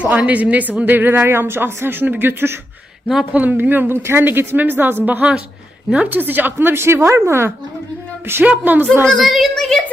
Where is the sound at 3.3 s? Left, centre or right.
Right.